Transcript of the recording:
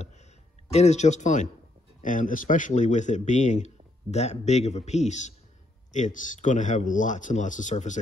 It is just fine. And especially with it being that big of a piece, it's going to have lots and lots of surface